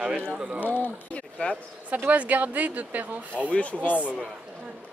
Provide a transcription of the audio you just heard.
Ah oui. Mon Dieu. Ça doit se garder de père en fils. Ah oui, souvent, ouais.